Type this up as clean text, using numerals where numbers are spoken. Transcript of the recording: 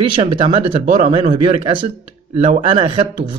بتاع مادة ال para amino hippuric acid لو أنا اخدته في.